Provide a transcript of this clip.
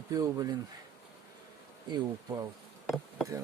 Пів, блін, і упав. Це.